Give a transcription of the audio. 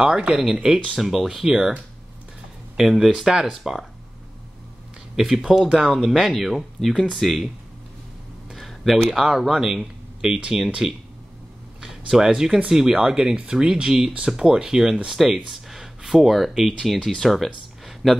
Are getting an H symbol here in the status bar. If you pull down the menu, you can see that we are running AT&T. So as you can see, we are getting 3G support here in the States for AT&T service. Now